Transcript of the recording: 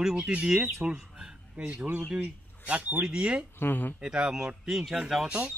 ঝুড়িবুটি দিয়ে, এই ঝুড়িবুটি কাঠখড়ি দিয়ে এটা মোট 3 সাল যাওয়া তো।